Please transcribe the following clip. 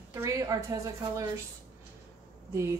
Three Arteza colors, the